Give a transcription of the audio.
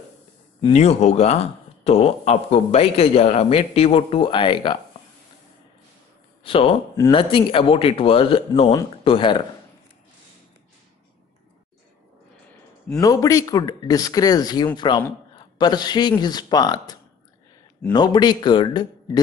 New होगा तो आपको by के जगह में TO2 आएगा। So nothing about it was known to her. Nobody could discourage him from pursuing his path. Nobody could.